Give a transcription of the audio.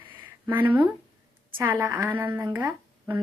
మనము చాలా ఆనందంగా.